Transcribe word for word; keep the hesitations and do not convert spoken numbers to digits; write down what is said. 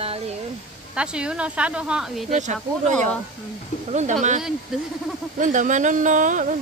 Ta sử dụng nó sát đồ họ vì để sát cú rồi. Luôn đó mà luôn đó mà nó nó.